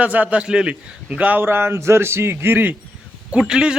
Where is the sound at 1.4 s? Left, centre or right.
Right.